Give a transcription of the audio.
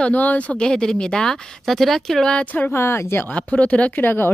원 소개해드립니다. 자, 드라큘라 철화, 이제 앞으로 드라큘라가.